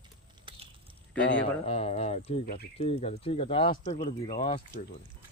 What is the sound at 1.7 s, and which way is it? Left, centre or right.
Speech, centre.